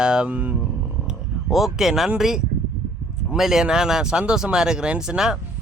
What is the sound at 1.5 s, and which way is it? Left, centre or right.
Speech, centre.